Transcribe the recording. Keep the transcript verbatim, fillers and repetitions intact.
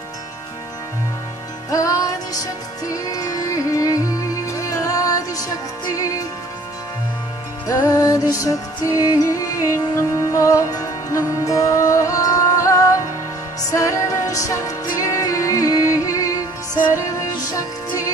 Adi Shakti, Adi Shakti, Adi Shakti, Namo, Namo. Sarva Shakti, Sarva Shakti.